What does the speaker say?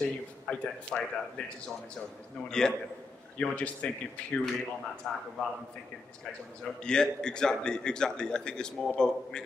You've identified that Lidge is on his own, there's no one around him. You're just thinking purely on that tackle rather than thinking this guy's on his own. Yeah, exactly. I think it's more about making